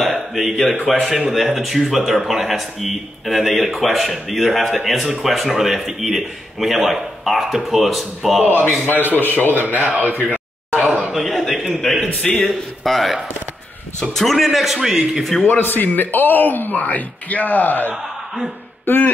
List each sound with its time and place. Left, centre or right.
0.0 s a sound: centre
1.0 s a man's voice: centre
8.5 s speech: left
9.8 s a man's voice: right
10.7 s a sound: right
11.1 s a man's voice: centre
14.9 s speech: centre
15.4 s speech: left
16.8 s speech: left
18.9 s a sound: left